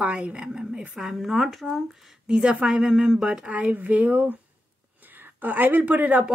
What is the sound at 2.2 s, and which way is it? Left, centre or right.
Speech, centre.